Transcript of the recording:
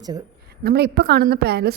നമ്മളിപ്പോൾ കാണുന്ന പാലസ്.